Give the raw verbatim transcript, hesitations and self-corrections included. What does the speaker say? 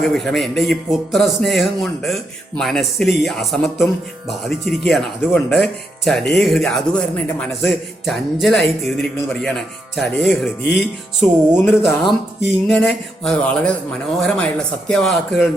വിഷമം, എന്റെ ഈ പുത്രസ്നേഹം കൊണ്ട് മനസ്സിൽ ഈ അസമത്വം ബാധിച്ചിരിക്കുകയാണ്. അതുകൊണ്ട് ചലേ ഹൃദി, അത് കാരണം എന്റെ മനസ്സ് ചഞ്ചലായി തീർന്നിരിക്കണമെന്ന് പറയുകയാണ്. ചലേ ഹൃദി സൂനൃതാം, ഇങ്ങനെ വളരെ മനോഹരമായുള്ള സത്യവാക്കുകൾ.